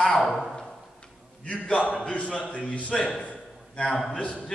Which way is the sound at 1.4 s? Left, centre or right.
Left.